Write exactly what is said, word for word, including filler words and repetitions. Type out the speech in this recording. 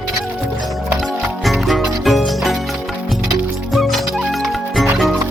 (no speech)